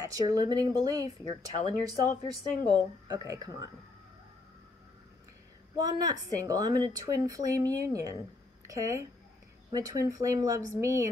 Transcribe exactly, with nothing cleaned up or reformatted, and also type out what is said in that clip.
That's your limiting belief. You're telling yourself you're single. Okay, come on. Well, I'm not single. I'm in a twin flame union, okay? My twin flame loves me.